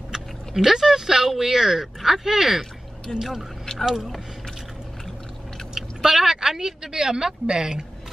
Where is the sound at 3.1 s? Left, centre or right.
Left.